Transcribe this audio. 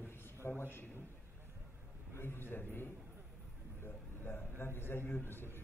Officie pas loin de chez nous. Et vous avez l'un des aïeux de cette